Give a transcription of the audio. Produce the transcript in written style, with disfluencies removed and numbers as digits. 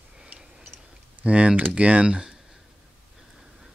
And again,